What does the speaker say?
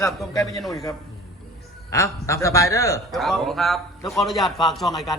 ครับต้มไก่เป็นยังหน่อยครับ เอาตามสบายเด้อ ครับผมครับ แล้วขออนุญาตฝากช่องไอการ